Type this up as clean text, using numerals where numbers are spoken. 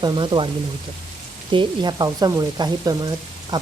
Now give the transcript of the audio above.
प्रमाणात वाढलेलं होतं. ते ह्या पावसामुळे काही प्रमाणात.